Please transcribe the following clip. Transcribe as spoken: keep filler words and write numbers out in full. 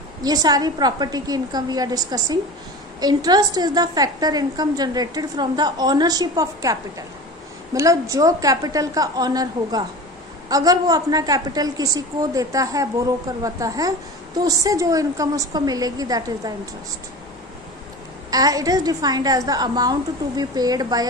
ये सारी प्रॉपर्टी की income we are discussing. Interest is the factor income generated from the ownership of capital. मतलब जो capital का ऑनर होगा, अगर वो अपना कैपिटल किसी को देता है, बोरो करवाता है, तो उससे जो इनकम उसको मिलेगी, that is the interest. It is defined as the amount to be paid by.